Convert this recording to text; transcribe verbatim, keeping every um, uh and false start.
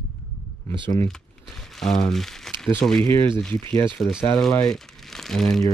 I'm assuming. Um, this over here is the G P S for the satellite, and then your